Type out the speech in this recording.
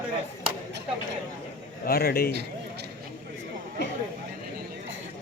வாரடே.